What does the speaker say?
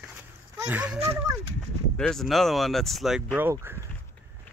Wait, there's another one. There's another one that's like broke.